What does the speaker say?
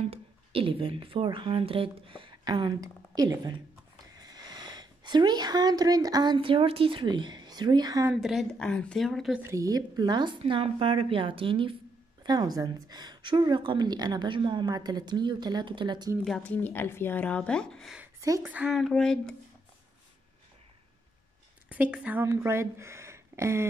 11، 411. 333، 333 plus number بيعطيني thousands. شو الرقم اللي أنا بجمعه مع 333 بيعطيني 1000 يا رابع؟ 600، 600.